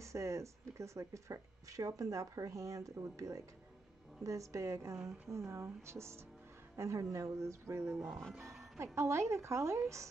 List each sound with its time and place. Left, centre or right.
0.0 s speech: right